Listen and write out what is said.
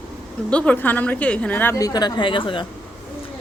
দুপুর খান আমরা কি এখানে রাব্বি করে খাই গেছে গা।